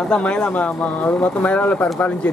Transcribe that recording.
అంతా మహిళ మొత్తం మహిళలు పరిపాలించేది.